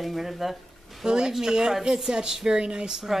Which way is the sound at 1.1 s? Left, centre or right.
Right.